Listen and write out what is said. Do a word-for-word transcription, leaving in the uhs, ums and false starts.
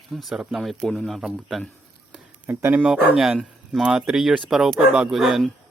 Hmm, sarap na may puno ng rambutan. Nagtanim ako niyan, mga three years pa raw po bago yan.